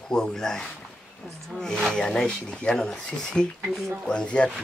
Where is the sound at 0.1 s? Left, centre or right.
Centre.